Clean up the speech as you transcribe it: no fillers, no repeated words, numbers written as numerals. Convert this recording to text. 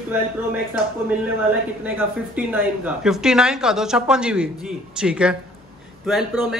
12 pro max आपको मिलने वाला है कितने का? 59 का। 59 का, 256 जीबी। जी। ठीक है। 12 प्रो।